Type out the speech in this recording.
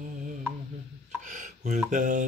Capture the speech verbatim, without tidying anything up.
Without.